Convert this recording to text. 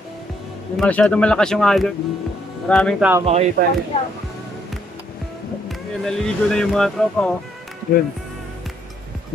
Hindi masyado malakas yung alon. Maraming tao makikita niyo. Yun, naliligo na yung mga tropa, oh. Yun.